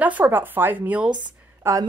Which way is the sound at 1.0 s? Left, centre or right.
Right.